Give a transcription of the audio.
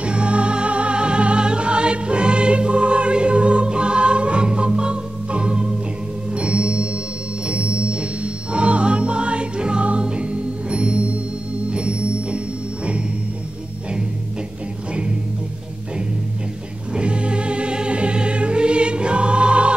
Shall I play for you, pa-rum-pa-pum-pum, on my drum? Mary.